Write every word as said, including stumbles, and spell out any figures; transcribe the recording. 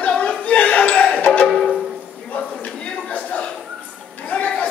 ಇವತ್ತು ನೀನು ಕಷ್ಟ, ನಿನಗೆ ಕಷ್ಟ.